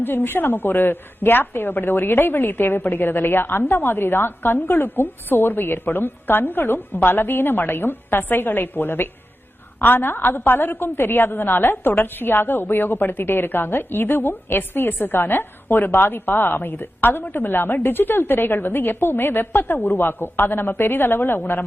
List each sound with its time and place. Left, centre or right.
0.0 s a woman's voice: left